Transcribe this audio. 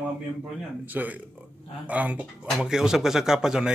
Mga miyembro niyan. So, ang makiusap ka sa Kapa John.